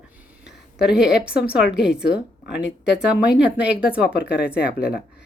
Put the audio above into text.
तर हे Epsom salt घ्यायचं आणि त्याचा महिन्यातनं एकदाच वापर करायचा आहे आपल्याला.